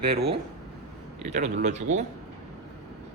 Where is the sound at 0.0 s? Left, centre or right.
Centre.